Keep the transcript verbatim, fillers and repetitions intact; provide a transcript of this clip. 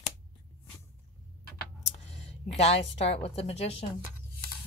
You guys start with the Magician.